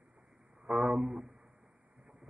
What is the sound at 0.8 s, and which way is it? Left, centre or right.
Speech, centre.